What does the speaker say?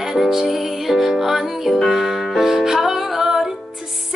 Energy on you. I wrote it to